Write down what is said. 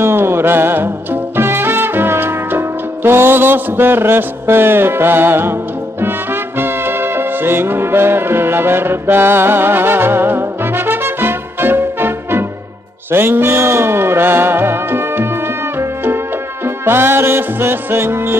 Señora, todos te respetan sin ver la verdad. Señora, parece señora.